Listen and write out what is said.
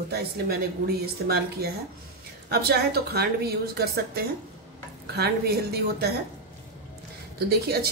होता है, इसलिए मैंने गुड़ ही इस्तेमाल किया है। आप चाहे तो खांड भी यूज़ कर सकते हैं, खांड भी हेल्दी होता है। तो देखिए अच्छी।